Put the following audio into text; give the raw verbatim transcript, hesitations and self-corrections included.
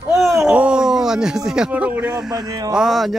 오, 오, 안녕하세요. 얼마나 오래간만이에요. 아, 안녕.